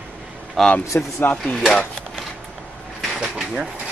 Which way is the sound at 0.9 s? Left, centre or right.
Left.